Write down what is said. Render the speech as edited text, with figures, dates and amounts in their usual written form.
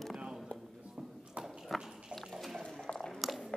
Now.